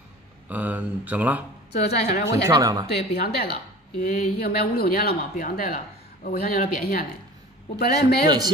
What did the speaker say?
嗯，怎么了？这个转项链我挺漂亮的。对，不想戴了，因为已经买5、6年了嘛，不想戴了。我想叫它变现了。我本来买。变现。